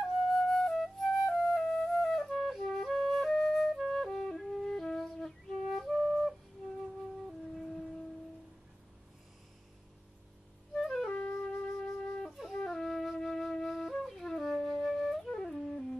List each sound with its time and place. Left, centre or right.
0.0 s flute: centre
10.8 s music: centre
11.1 s flute: left
11.3 s wind instrument: centre
12.3 s wind instrument: centre
12.5 s flute: centre